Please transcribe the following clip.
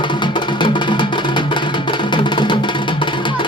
(no speech)